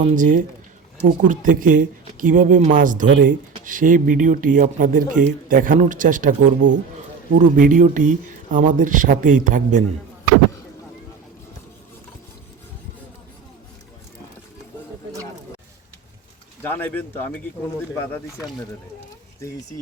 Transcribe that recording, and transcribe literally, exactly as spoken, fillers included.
যে পুকুর থেকে কিভাবে মাছ ধরে সেই ভিডিওটি আপনাদেরকে দেখানোর চেষ্টা করব। পুরো ভিডিওটি আমাদের সাথেই থাকবেন। জানাইবেন তো, আমি কি কোনোদিন বাধা দিছি আপনাদের? যে?